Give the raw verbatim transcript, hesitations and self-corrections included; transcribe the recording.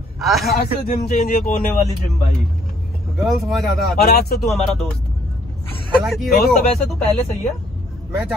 आज से gym change, ये कोने वाली जिम भाई। गर्ल्स वहाँ ज्यादा आती है। और आज से तू हमारा दोस्त। दोस्त तो हालांकि देखो वैसे तू पहले सही है। मैं।